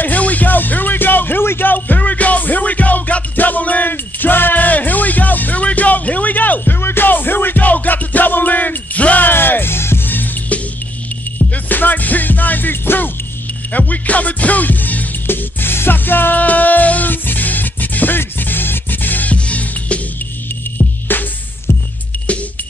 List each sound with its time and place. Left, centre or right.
0.0 s music: left
6.8 s music: left
9.3 s music: left
11.3 s music: left
19.3 s music: left
20.7 s music: left